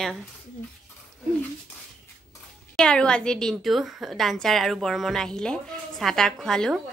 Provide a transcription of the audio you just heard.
আৰু আজিৰ দিনটো ডান্সাৰ আৰু বৰ্মন আহিলে, চাহ তাহ খোৱালোঁ।